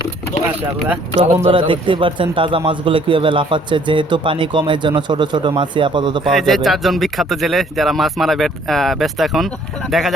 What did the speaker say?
মাশাআল্লাহ। তো বন্ধুরা দেখতেই পাচ্ছেন তাজা মাছগুলো কিভাবে লাফাচ্ছে। যেহেতু পানি কমের জন্য ছোট ছোট মাছই আপাতত পাওয়া এই যে যাবে। চারজন বিখ্যাত জেলে যারা মাছ মারা ব্যস্ত এখন দেখা।